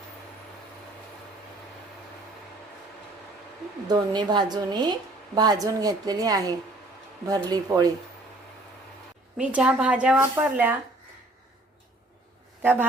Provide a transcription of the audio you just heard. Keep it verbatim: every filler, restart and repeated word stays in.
दोन्ही बाजूनी भाजून घेतलेली आहे भरली पोळी. मी ज्या भाज्या वापरल्या त्या भा.